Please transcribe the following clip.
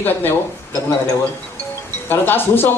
नाही हो लग्न झाल्यावर, कारण का सुसंवाद.